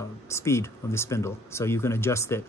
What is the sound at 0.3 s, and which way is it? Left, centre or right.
Speech, centre.